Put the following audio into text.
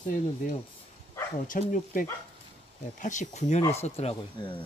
쓰였는데요. 1689년에 썼더라고요. 예.